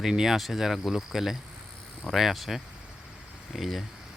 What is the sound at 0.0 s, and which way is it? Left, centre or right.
Speech, centre.